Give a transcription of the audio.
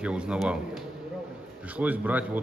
Я узнавал. Пришлось брать вот.